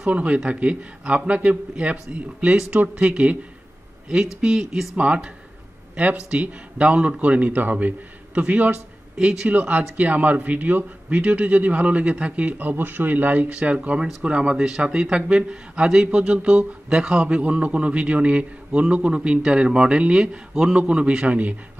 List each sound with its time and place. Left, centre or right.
0.1 s a man's voice: right
4.4 s speech: centre
4.9 s a man's voice: right
6.3 s a man's voice: right
9.1 s a man's voice: centre
9.5 s a man's voice: right
13.5 s a man's voice: centre